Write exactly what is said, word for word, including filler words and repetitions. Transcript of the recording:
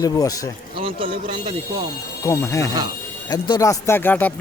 লেবু আসে? এখন তো লেবুর আমদানি কম। কম, হ্যাঁ হ্যাঁ। এখন তো রাস্তাঘাট।